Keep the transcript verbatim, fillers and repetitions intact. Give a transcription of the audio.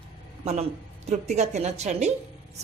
మనం తృప్తిగా తినచ్చండి.